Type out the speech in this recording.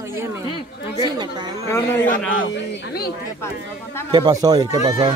No, no digo nada. ¿Qué pasó hoy? ¿Qué pasó?